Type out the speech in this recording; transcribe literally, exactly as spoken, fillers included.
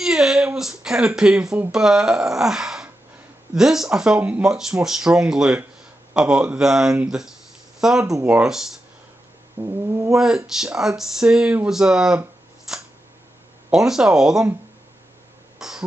Yeah, it was kind of painful, but uh, this I felt much more strongly about than the third worst, which I'd say was a, honestly, out of all of them,